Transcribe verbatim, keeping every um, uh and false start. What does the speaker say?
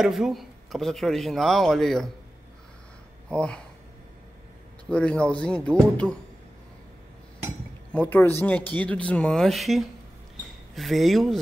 Viu? Cabeçote original, olha aí, ó. Ó. Tudo originalzinho, duto. Motorzinho aqui do desmanche veio.